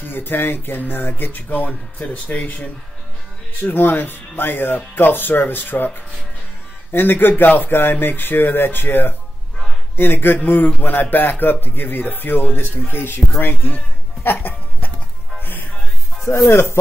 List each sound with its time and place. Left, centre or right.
0.1 s speech: left
3.6 s speech: left
6.9 s speech: left
14.2 s music: left
16.4 s music: left